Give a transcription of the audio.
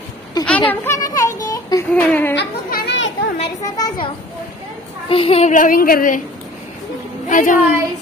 And हम खाना खाएंगे। आपको खाना है तो हमारे साथ आ जाओ। ब्लॉगिंग कर रहे हैं। आ जाओ।